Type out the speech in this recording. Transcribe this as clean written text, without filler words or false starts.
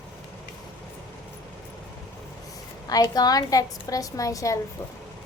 I can't express my self.